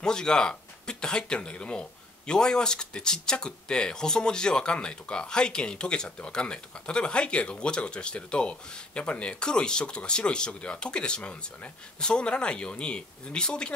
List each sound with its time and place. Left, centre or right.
0.0 s speech: centre